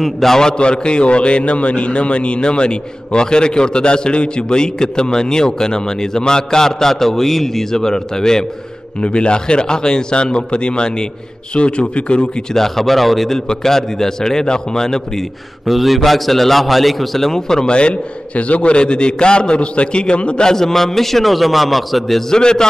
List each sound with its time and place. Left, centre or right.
0.0 s a man's voice: centre
0.6 s a man's voice: left
9.0 s a man's voice: left
12.5 s a man's voice: centre
15.6 s a man's voice: centre
17.3 s speech: centre
17.6 s a man's voice: left
18.3 s a man's voice: left
20.4 s a man's voice: centre
22.3 s speech: left